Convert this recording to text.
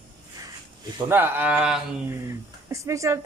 Ito na ang Special.